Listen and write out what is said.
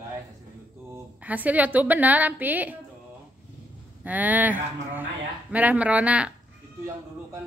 Hasil YouTube. Hasil YouTube benar, Ampi. Nah, Merah merona ya. Merah merona. Itu yang dulu kan.